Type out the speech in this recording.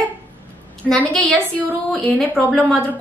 ನನಗೆ ಎಸ್, ಇವರು ಏನೇ ಪ್ರಾಬ್ಲಮ್ ಆದ್ರೂ.